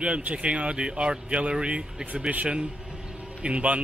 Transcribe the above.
I'm checking out the art gallery exhibition in